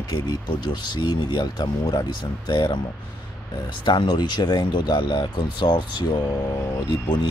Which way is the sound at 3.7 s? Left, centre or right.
Left.